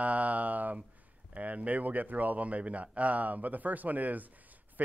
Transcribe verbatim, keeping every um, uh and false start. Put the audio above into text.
Um, and maybe we'll get through all of them, maybe not. Um, but the first one is